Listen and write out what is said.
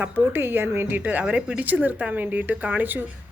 Support ചെയ്യാൻ വേണ്ടിയിട്ട്, അവരെ പിടിച്ചു നിർത്താൻ വേണ്ടിയിട്ട് കാണിച്ചു.